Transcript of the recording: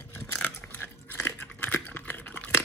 (no speech)